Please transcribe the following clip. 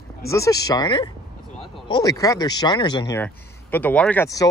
Is this a shiner? That's what I thought. Holy crap, there's shiners in here. But the water got so